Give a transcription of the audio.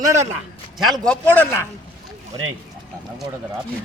ఉన్నాడన్నా, చాలా గొప్పోడన్నా. ఒరేయ్, అట్లా అనకూడదురా.